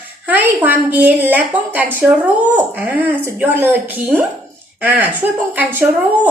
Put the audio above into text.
ให้ความเย็นและป้องกันเชื้อโรคสุดยอดเลยขิง ช่วยป้องกันเชื้อโร